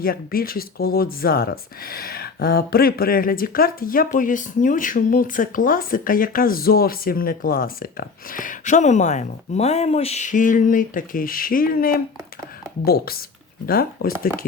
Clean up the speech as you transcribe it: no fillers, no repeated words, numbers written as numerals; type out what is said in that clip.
Як більшість колод зараз. При перегляді карт я поясню, чому це класика, яка зовсім не класика. Що ми маємо? Маємо щільний, такий щільний бокс. Да? Ось такий.